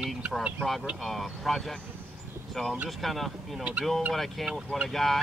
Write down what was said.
Needing for our project. So I'm just kind of, you know, doing what I can with what I got.